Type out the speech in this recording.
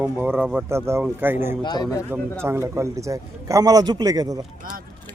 भोवरा बट्टा दावून काही नाही मित्रांनो, एकदम चांगल्या क्वालिटीचं आहे. कामाला झुपले का दादा?